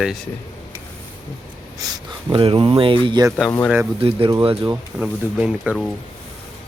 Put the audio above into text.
છે. અમારે રૂમમાં આવી ગયા હતા. અમારે બધું દરવાજો અને બધું બંધ કરવું.